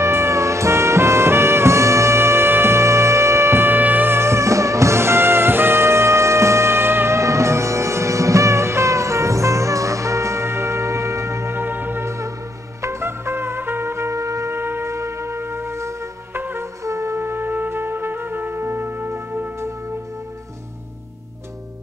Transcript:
(no speech)